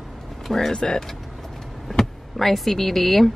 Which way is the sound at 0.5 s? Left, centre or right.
Centre.